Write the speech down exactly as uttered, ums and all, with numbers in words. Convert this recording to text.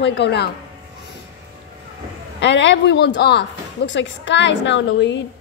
Plinko now. And everyone's off. Looks like Sky's now in the lead.